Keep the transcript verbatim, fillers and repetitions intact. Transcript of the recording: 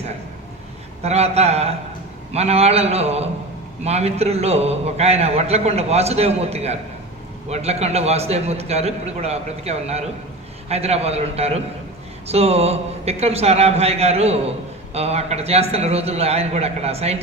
తర్వాత మన వాళ్ళలో, మా మిత్రుల్లో ఒక ఆయన వడ్లకొండ వాసుదేవమూర్తి గారు. వడ్లకొండ వాసుదేవమూర్తి గారు ఇప్పుడు కూడా బ్రతికే ఉన్నారు, హైదరాబాద్లో ఉంటారు. సో విక్రమ్ సారాభాయ్ గారు ఆ, అక్కడ చేస్తున్న రోజుల్లో ఆయన కూడా అక్కడ సైంటిస్ట్.